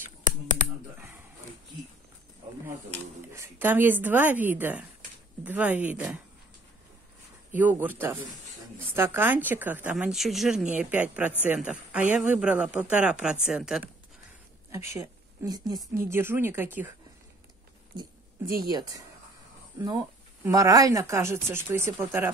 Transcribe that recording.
Мне надо пойти алмазовую. Там есть два вида йогуртов в стаканчиках, там они чуть жирнее, 5%, а я выбрала 1,5%. Вообще не держу никаких диет. Но морально кажется, что если 1,5